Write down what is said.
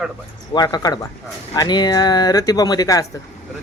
कडबा. वाळका कडबा. आणि रतिबामध्ये काय असतं?